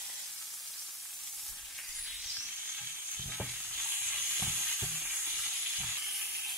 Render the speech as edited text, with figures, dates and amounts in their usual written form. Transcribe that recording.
(no speech)